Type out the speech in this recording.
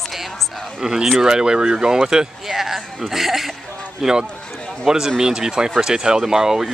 Game. So. You knew right away where you were going with it? Yeah. You know, what does it mean to be playing for a state title tomorrow?